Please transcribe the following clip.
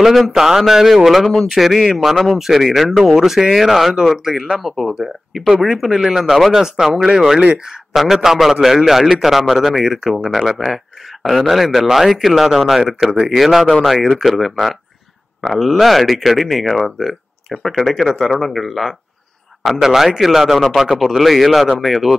உலகம் தானாவே, உலகமும் சரி மனமும் சரி ரெண்டும் ஒரு சேர ஆழ்ந்த உறக்கத்துல இல்லாம போகுது. இப்ப விழிப்பு நிலையில அந்த அவகாசத்தை அவங்களே வள்ளி தங்க தாம்பாளத்துல அள்ளி அள்ளி தரா மாதிரி தானே இருக்கு உங்க நிலைமை. அதனால இந்த லாய்க்கு இல்லாதவனா இருக்கிறது, இயலாதவனா இருக்கிறதுன்னா நல்லா அடிக்கடி நீங்க வந்து எப்ப கிடைக்கிற தருணங்கள்லாம் அந்த லாய்க்கு இல்லாதவனை பார்க்க போறது இல்லை, இயலாதவனை ஏதோ.